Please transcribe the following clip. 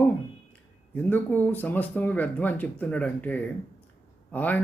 ఎందుకు సమస్తము వ్యర్థం అని చెప్తున్నాడంటే, ఆయన.